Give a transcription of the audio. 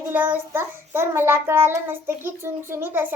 दिलं असतं तर मला कळालं नसतं की चुणचुणीत.